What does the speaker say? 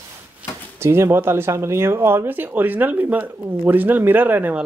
चीज़ें बहुत आलीशान मिल रही हैं और वैसे ओरिजिनल मिरर रहने वाला।